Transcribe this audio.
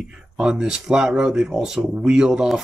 on this flat route. They've also wheeled off.